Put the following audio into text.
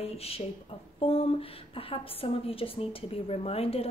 Shape, or form. Perhaps some of you just need to be reminded.